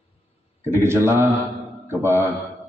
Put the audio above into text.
Ka dei ka jylla kaba.